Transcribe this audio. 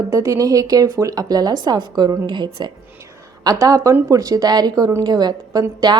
पद्धतीने हे केळफूल आपल्याला साफ करून घ्यायचं आहे. आता आपण पुढची तयारी करून घेऊयात, पण त्या